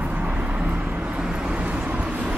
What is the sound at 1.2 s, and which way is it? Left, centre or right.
Vehicle, centre.